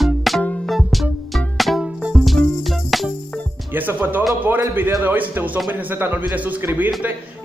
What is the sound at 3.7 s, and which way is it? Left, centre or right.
Music, right.